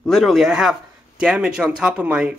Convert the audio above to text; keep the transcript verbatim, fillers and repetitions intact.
Literally, I have damage on top of my